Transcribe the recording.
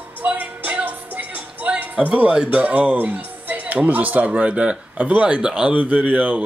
I feel like the I'm gonna just stop right there. I feel like the other video